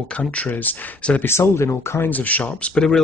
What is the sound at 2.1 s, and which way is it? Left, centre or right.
Speech, left.